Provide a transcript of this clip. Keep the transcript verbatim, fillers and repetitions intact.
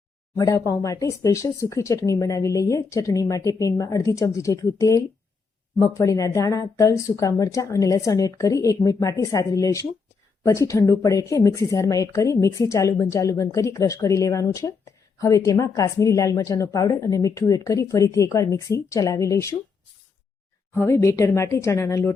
વડાપાઉં માટે સ્પેશિયલ સૂકી ચટણી બનાવી લઈએ. ચટણી માટે પેનમાં અડધી ચમચી જેટલું તેલ, મગફળીના દાણા, તલ, સૂકા મરચાં અને લસણ એડ કરી એક મિનિટ માટે સાતળી લઈશું. પછી ઠંડુ પડે એટલે મિક્સી જારમાં એડ કરી મિક્સી ચાલુ બંધ ચાલુ બંધ કરી ક્રશ કરી લેવાનું છે. હવે તેમાં કાશ્મીરી લાલ મરચાંનો પાવડર અને મીઠું એડ કરી ફરીથી એકવાર મિક્સી ચલાવી લઈશું. હવે બેટર માટે ચણાના લોટ.